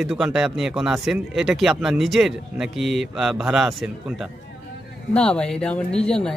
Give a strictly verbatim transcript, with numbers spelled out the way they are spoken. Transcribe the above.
এই দোকানটায় আপনি এখন আছেন, এটা কি আপনার নিজের নাকি ভাড়া আছেন, কোনটা? না ভাই, এটা আমার নিজের না।